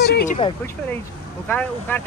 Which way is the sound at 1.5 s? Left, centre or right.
Centre.